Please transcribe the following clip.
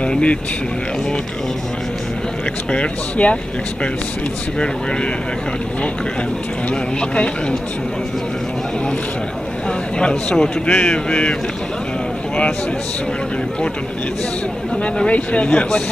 Need a lot of experts. Experts. It's very, very hard work and long time. So today, for us, it's very, very important. It's Commemoration of what.